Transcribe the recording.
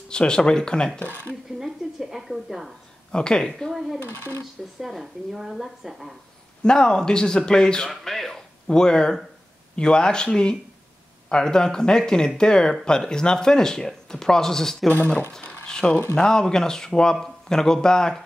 So it's already connected. You've connected to Echo Dot. Okay. Go ahead and finish the setup in your Alexa app. Now this is a place where you actually are done connecting it there, but it's not finished yet. The process is still in the middle. So now we're gonna swap, we're gonna go back.